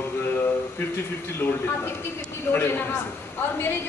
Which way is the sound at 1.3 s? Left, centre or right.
Left.